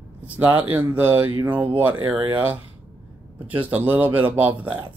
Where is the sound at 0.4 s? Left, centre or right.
Right.